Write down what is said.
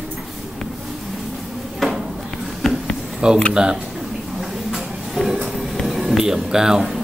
Không đạt điểm cao.